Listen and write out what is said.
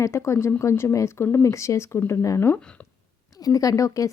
అయితే కొంచెం కొంచెం వేసుకుంటూ మిక్స్ చేసుకుంటున్నాను, ఎందుకంటే ఒకే.